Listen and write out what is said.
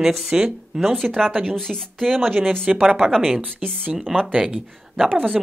NFC não se trata de um sistema de NFC para pagamentos, e sim uma tag. Dá para fazer